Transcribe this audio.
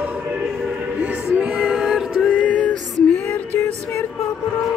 Из мертвых смертью смерть поправ.